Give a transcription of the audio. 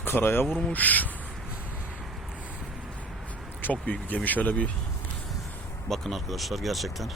Karaya vurmuş. Çok büyük bir gemi. Şöyle bir bakın arkadaşlar, gerçekten.